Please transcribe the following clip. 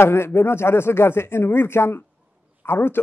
Beelweynta waxay isla gaartay in wiilkan carruurta.